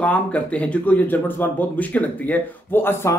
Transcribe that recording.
काम करते हैं, जिनको ये जर्मन ज़ुबान बहुत मुश्किल लगती है, वो आसान।